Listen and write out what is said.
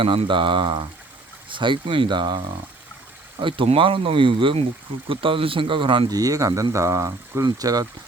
난다. 사기꾼이다. 아니, 돈 많은 놈이 왜 뭐 그딴 생각을 하는지 이해가 안 된다. 그런 제가.